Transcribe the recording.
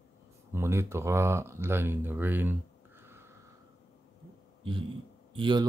Monitor a line in rain yellow.